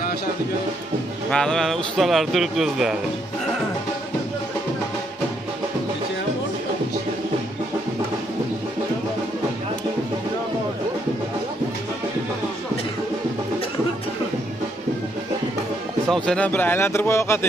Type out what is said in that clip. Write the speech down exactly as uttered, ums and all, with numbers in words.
Mana mana ustalar turibdi o'zlari. Som sen ham bir aylantirib qo'y ovqating.